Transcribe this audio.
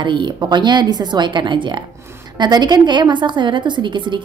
Pokoknya disesuaikan aja. Nah tadi kan kayak masak sayurnya tuh sedikit-sedikit.